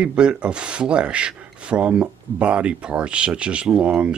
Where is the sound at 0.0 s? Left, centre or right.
Centre.